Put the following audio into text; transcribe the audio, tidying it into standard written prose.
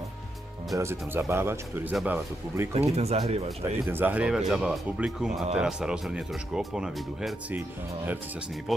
Teraz je tam zabávač, ktorý zabáva to publikum. Taký ten zahrievač, hej? Taký ten zahrievač zabáva publikum a teraz sa rozhrnie trošku opona, vyjdú herci, herci sa s nimi.